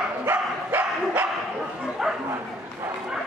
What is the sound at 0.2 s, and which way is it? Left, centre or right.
Bow-wow, right.